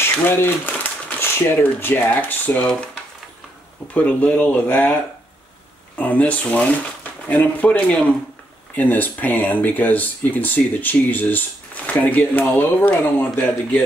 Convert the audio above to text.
Shredded cheddar jack, so we'll put a little of that on this one. And I'm putting them in this pan because you can see the cheese is kind of getting all over. I don't want that to get